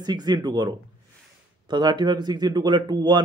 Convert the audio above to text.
6 into করো, তা 35 6 into করলে 2 1।